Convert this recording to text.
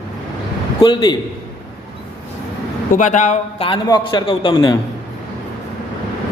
કુલદીપ, ઊભા થાવ. કાનમાં અક્ષર કહું તમને.